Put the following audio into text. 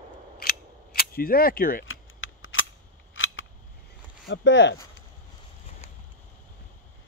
She's accurate. Not bad.